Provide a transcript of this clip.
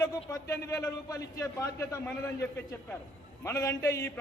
18,000 రూపాయలు ఇచ్చే బాధ్యత మనదని చెప్పి చెప్పారు. మనదంటే ఈ.